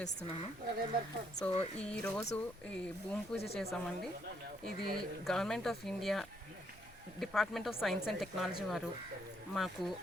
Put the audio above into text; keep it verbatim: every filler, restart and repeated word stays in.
చేస్తున్నాను. సో ఈరోజు ఈ భూమి పూజ చేసామండి. ఇది Government of India, Department of Science and Technology వారు మాకు.